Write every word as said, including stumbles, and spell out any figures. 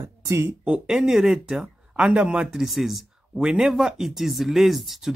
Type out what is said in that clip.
T or any letter under matrices, whenever it is raised to